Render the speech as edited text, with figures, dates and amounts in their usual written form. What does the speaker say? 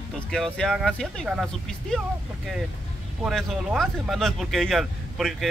Que lo sigan haciendo y ganan su pistillo, porque por eso lo hacen, no es porque digan, porque